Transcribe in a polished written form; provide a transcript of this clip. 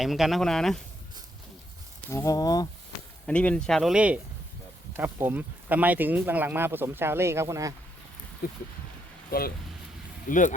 เหมือนกันนะคุณอานะ อ๋อ อันนี้เป็นชาโลเล่ ครับผมทำไมถึงหลังๆมาผสมชาโลเล่ครับคุณอา ก็ เลือก